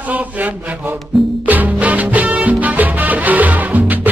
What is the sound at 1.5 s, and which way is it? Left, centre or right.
Music, right.